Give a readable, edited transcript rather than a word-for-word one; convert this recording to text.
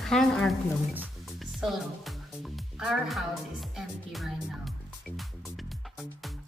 Hang our clothes. So our house is empty right now.